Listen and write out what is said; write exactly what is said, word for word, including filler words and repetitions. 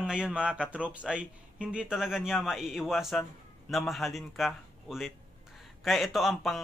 Ngayon mga katrops ay hindi talaga niya maiiwasan na mahalin ka ulit. Kaya ito ang pang